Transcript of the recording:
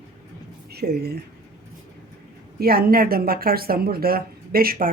Şöyle. Yani nereden bakarsan burada 5 bardak.